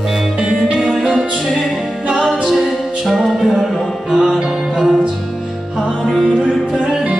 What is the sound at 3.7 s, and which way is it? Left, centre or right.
Music, centre.